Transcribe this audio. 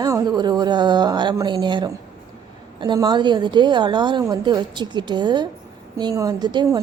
வந்து ஒரு ஒரு அரை மணி நேரம் அந்த மாதிரி வந்துட்டு அலாரம் வந்து வச்சுக்கிட்டு நீங்கள் வந்துட்டு உங்கள்.